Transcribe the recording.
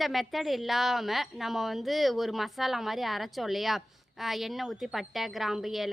இந்த மெத்தட் இல்லாமல் நம்ம வந்து ஒரு மசாலா மாதிரி அரைச்சோம் இல்லையா, எண்ணெய் ஊற்றி பட்டை கிராம்பு.